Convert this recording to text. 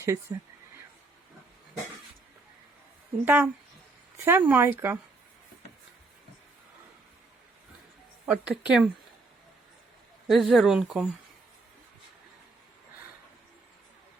Да, це майка. От таким візерунком.